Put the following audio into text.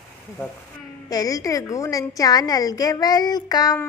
ಸಾಕು. ಎಲ್ರಿಗೂ ನನ್ನ ಚಾನಲ್ಗೆ welcome.